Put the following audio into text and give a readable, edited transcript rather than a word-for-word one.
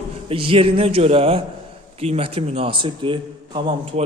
Yerinə görə qiyməti münasibdir. Hamam, tualet.